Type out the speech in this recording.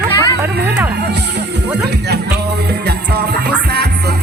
เปิดมือเจ้าล่ะ อยากลองอยากชอบผู้สาวสด